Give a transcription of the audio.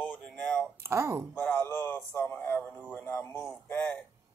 Older now. Oh. But I love Summer Avenue, and I moved back.